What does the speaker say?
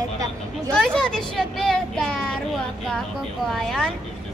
Että Toisaalta jos syö pelkkää ruokaa koko ajan,